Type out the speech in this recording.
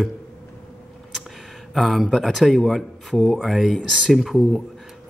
But I tell you what, for a simple